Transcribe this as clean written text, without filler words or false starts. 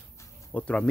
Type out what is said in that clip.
Otro amigo.